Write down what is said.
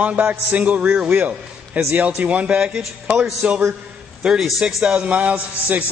Long box, single rear wheel. Has the LT1 package, color silver, 36,000 miles, 6